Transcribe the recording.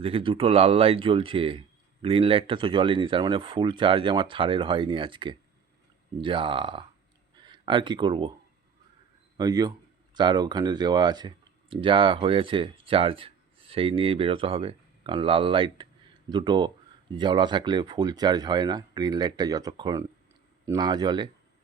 দেখি দুটো লাল লাইট জ্বলছে, গ্রিন লাইটটা তো জ্বলেনি, তার মানে ফুল চার্জ আমার থারের হয়নি আজকে। যা আর কি করব, ওই যে তার ওখানে দেওয়া আছে, যা হয়েছে চার্জ সেই নিয়েই বেরোতে হবে, কারণ লাল লাইট দুটো জ্বলা থাকলে ফুল চার্জ হয় না, গ্রিন লাইটটা যতক্ষণ না জ্বলে।